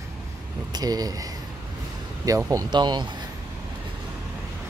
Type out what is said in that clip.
โอเค เดี๋ยวผมต้อง